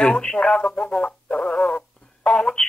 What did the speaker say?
Я очень рада буду помочь.